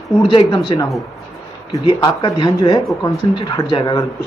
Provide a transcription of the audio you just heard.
ऊर्जा एकदम से ना हो, क्योंकि आपका ध्यान जो है वो कॉन्सेंट्रेट हट जाएगा अगर।